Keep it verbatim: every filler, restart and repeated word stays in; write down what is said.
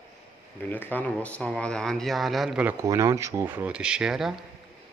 بنطلع نبص مع بعض عندي على البلكونة ونشوف رؤية الشارع.